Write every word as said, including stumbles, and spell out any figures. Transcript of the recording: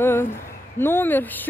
Номер, счет.